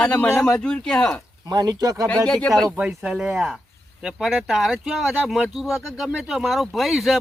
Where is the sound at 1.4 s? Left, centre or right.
Right.